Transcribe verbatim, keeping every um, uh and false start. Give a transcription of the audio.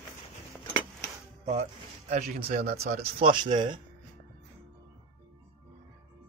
But as you can see on that side, it's flush there.